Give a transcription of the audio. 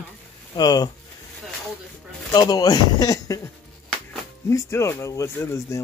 Oh. The oldest brother. Oh, the one. You still don't know what's in this damn.